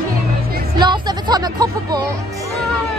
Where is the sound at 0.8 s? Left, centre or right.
Centre.